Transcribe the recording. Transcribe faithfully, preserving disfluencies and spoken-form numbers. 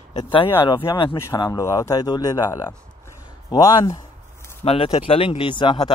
It-tajjar ovvjament mhix ħa nagħmluha u tgħidu li l-għala. One, malli titla' l-Ingliża.